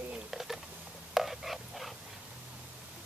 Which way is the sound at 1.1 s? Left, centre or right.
Centre.